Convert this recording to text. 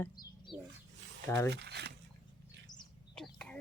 તારે.